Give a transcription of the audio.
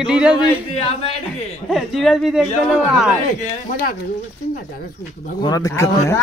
Diesel भी देख लो। मजाक नहीं, कोनो दिक्कत नहीं है।